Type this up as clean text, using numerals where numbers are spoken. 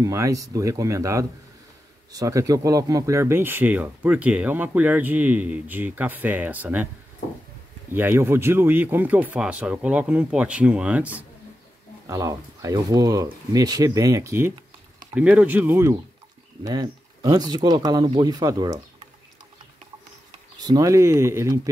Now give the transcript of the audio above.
Mais do recomendado. Só que aqui eu coloco uma colher bem cheia, ó. Por quê? É uma colher de café essa, né? E aí eu vou diluir. Como que eu faço? Ó, eu coloco num potinho antes. Olha lá, ó. Aí eu vou mexer bem aqui. Primeiro eu diluo, né? Antes de colocar lá no borrifador, ó. Senão ele